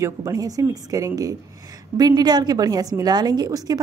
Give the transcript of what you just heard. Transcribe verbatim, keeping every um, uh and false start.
को बढ़िया से मिक्स करेंगे। भिंडी डाल के बढ़िया से मिला लेंगे। उसके बाद।